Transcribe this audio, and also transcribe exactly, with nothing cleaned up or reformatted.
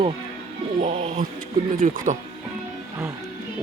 우와, 끝내주게 크다.